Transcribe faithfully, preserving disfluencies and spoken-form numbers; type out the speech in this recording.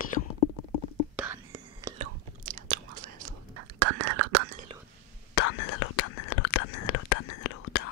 Danilo. Jag tror man säger så. Danilo, Danilo, Danilo, Danilo, Danilo, Danilo.